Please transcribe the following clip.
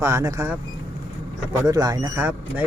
ขวานะครับ ปล่อยรถไหลนะครับได้